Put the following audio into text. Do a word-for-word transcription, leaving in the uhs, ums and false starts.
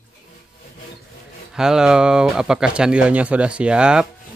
Halo, apakah candilnya sudah siap?